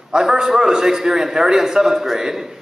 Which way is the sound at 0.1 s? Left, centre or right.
Right.